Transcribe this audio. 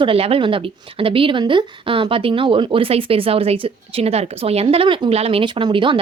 Level வந்து அப்படி. அந்த பீடு வந்து பார்த்தீங்கன்னா ஒரு சைஸ் பெருசாக, ஒரு சைஸ் சின்னதாக இருக்குது. ஸோ எந்த அளவு உங்களால் மேனேஜ் பண்ண முடியுதோ அந்த